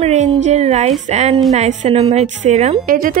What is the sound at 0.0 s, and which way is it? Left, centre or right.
A woman's voice, right.